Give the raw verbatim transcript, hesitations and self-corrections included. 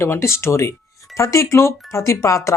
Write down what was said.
వంటి స్టోరీ. ప్రతి క్లూ, ప్రతి పాత్ర.